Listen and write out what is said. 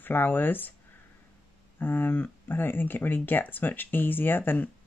Flowers. I don't think it really gets much easier than